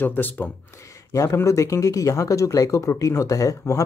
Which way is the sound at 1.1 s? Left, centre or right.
Left.